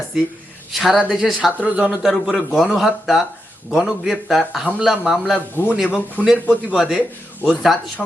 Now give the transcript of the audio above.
সারা দেশে ছাত্র জনতার উপরে গণহত্যা, গণগ্রেপ্তার, হামলা, মামলা, গুম এবং খুনের প্রতিবাদে ও জাতিসংঘ।